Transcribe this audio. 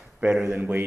Better than waiting.